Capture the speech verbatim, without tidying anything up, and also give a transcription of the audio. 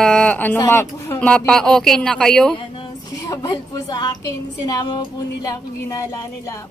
Ano, ma- mapa-okay na kayo. Ano, si Abal po sa akin, sinama po nila ako, ginala nila.